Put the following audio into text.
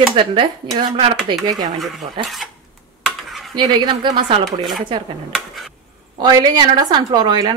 എടുത്തിട്ടുണ്ട്. ഇനി നമ്മൾ അടുപ്പത്തേക്ക് വെക്കാൻ വേണ്ടിയിട്ട് പോട്ടെ. ഇനി ഇതിലേക്ക് നമുക്ക് മസാലപ്പൊടികളൊക്കെ ചേർക്കാനുണ്ട്. ഓയിൽ ഞാനിവിടെ സൺഫ്ലവർ ഓയിലാണ്.